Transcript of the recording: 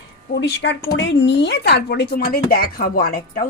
পরিষ্কার করে নিয়ে তারপরে তোমাদের দেখাবো। আর একটাও।